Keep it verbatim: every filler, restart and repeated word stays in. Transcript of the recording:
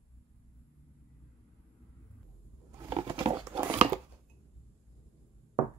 (no speech)